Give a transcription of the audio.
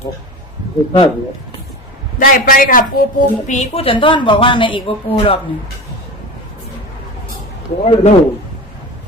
คือข้าว ได้ไปค่ะปูปูผีกู้จันต้นบอกว่าในอีกบ่ปูรอบนี้ โอ้ยโน่